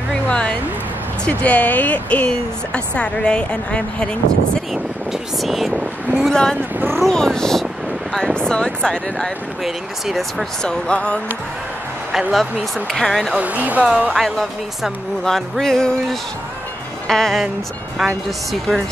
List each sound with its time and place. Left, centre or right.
0.3 s a sound: centre
1.2 s speech: left
5.4 s music: centre
6.3 s speech: centre
10.6 s speech: centre
12.1 s speech: centre
12.9 s music: centre
13.3 s speech: right
14.1 s music: centre
17.1 s speech: centre
17.9 s music: centre